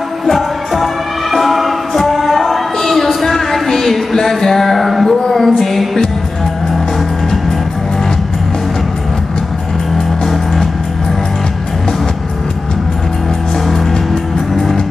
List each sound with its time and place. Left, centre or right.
1.3 s music: centre
9.9 s music: centre